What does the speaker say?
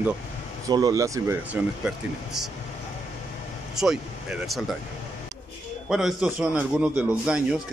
Solo las investigaciones pertinentes. Soy Eder Saldaña. Bueno, estos son algunos de los daños que